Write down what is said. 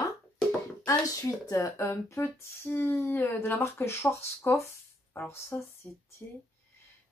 Ensuite, un petit de la marque Schwarzkopf. Alors ça, c'était...